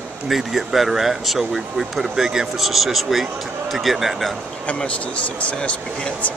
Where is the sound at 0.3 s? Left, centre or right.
Centre.